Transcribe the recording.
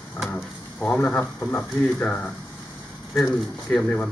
พร้อมแล้วครับสำหรับที่จะ เล่นเกมในวัน